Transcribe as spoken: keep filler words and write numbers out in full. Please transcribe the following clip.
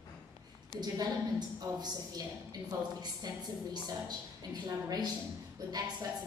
The development of Sophia involved extensive research and collaboration with experts.